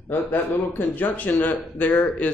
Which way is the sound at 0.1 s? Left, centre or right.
Left.